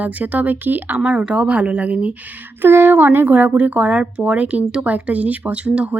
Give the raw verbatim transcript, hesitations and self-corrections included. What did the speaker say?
লাগছে, তবে কি আমার ওটাও ভালো লাগেনি। তো যাই হোক, অনেক ঘোরাঘুরি করার পরে কিন্তু কয়েকটা জিনিস পছন্দ হয়ে।